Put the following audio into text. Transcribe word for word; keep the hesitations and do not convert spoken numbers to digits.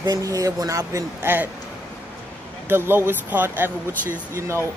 Been here when I've been at the lowest part ever, which is, you know,